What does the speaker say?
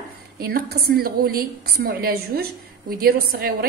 ينقص من ال roulé، قسمو على جوج ويديروا صغيورين.